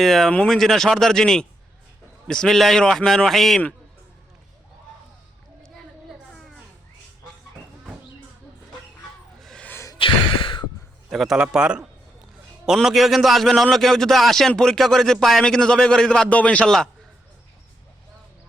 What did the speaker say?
মুমিন জিনের সর্দার যিনি। বিসমিল্লাহির রহমান রহিম। দেখো তালাপার, অন্য কেউ কিন্তু আসবেন, অন্য কেউ যদি আসেন পরীক্ষা করে যদি পায়, আমি কিন্তু জবাই করে দিতে বাধ্য হবো ইনশাল্লাহ।